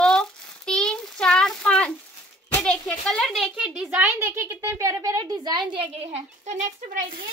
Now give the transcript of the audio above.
2 3 4 5। ये देखिए कलर देखिए, डिजाइन देखिए, कितने प्यारे प्यारे डिजाइन दिए गए हैं। तो नेक्स्ट वैरायटी।